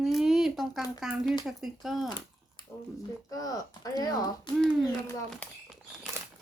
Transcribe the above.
นี่ตรงกลางๆที่สติกเกอร์อะ ตรงสติกเกอร์อันนี้เหรอ อืม ดำ